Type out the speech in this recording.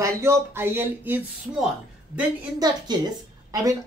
Value of IL is small, then in that case, I mean,